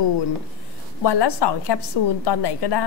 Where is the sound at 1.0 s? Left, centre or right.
Left.